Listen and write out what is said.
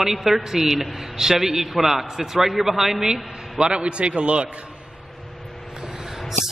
2013 Chevy Equinox. It's right here behind me. Why don't we take a look?